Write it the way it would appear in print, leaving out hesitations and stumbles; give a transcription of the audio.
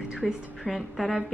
Twist print that I've